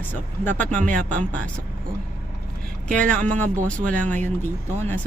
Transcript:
Dapat mamaya pa ang pasok ko. Kaya lang ang mga boss wala ngayon dito. Nasa